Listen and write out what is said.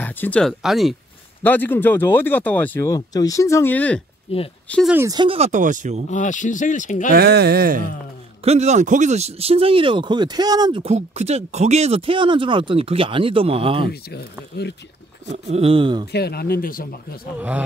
아, 진짜 아니 나 지금 저 어디 갔다 와시오? 저기 신성일. 예. 신성일 생가 갔다 와시오. 아, 신성일 생가요. 예, 예. 아. 그런데 난 거기서 신성일이가 거기에 태어난 줄, 거기에서 태어난 줄 알았더니 그게 아니더만. 어렵지. 응. 태어났는 데서 막 그. 아.